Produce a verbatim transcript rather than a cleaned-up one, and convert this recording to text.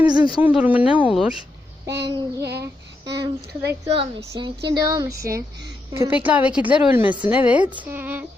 Ülkemizin son durumu ne olur? Bence ım, köpek olmasın, kedi olmasın. Köpekler ve kediler ölmesin, evet. Hı.